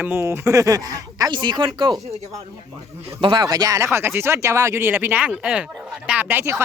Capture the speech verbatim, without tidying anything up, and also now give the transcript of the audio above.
หมู เอาอีสีคนโก้ บ่เว้ากะยาแล้วข่อยก็สิส่วนจะเว้าอยู่นี่แหละพี่นางเออตราบใดที่ข่อย